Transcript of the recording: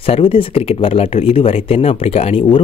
சர்வதேச கிரிக்கெட் வரலாற்றில் இதுவரை தென்னாப்பிரிக்கா அணி ஒரு